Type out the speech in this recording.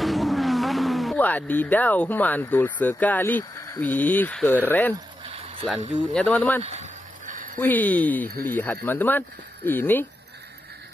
Wadidaw, mantul sekali. Wih, keren. Selanjutnya teman-teman. Wih, lihat teman-teman. Ini.